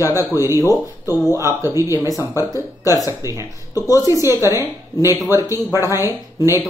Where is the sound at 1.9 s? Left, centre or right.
Left.